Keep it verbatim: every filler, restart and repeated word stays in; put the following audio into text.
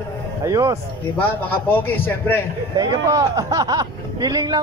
Ayos. Diba? Mga pogi, siyempre. Thank you po. Feeling lang.